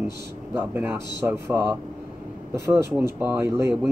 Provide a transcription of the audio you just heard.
That I've been asked so far. The first one's by Leah.